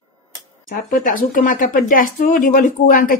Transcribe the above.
Siapa tak suka makan pedas tu, dia boleh kurangkan.